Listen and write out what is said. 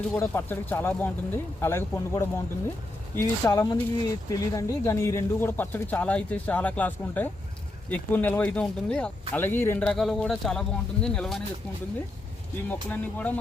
ఇది కూడా పచ్చడికి చాలా బాగుంటుంది. అలాగే పండు కూడా బాగుంటుంది. ఇవి చాలామందికి తెలియదండి, కానీ ఈ రెండు కూడా పచ్చడి చాలా అయితే చాలా క్లాస్గా ఉంటాయి. ఎక్కువ నిల్వ అయితే ఉంటుంది. అలాగే ఈ రెండు రకాలు కూడా చాలా బాగుంటుంది, నిల్వ అనేది ఎక్కువ ఉంటుంది. ఈ మొక్కలన్నీ కూడా.